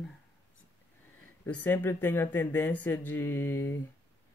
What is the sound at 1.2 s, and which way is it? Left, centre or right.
Speech, centre.